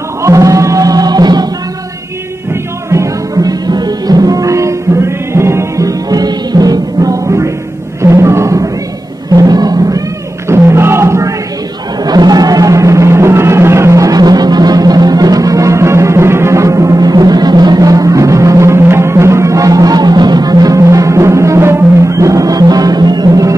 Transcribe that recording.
The whole family in the Orient.